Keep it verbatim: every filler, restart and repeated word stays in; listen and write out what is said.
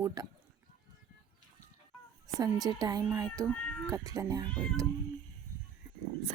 ಊಟ. ಸಂಜೆ ಟೈಮ್ ಆಯಿತು, ಕತ್ಲನೆ ಆಗೋಯಿತು.